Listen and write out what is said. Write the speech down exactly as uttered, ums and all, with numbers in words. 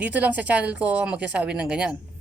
Dito lang sa channel ko magsasabi ng ganyan.